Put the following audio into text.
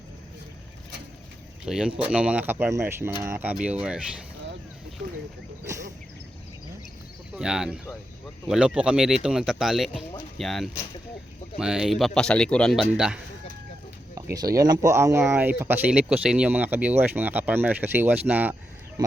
So yun po no, mga ka-farmers, mga ka-viewers. Yan. Walo po kami rito nagtatali. Yan. May iba pa sa likuran banda. Okay, so yun lang po ang ipapasilip ko sa inyo mga ka-viewers, mga ka-farmers, kasi once na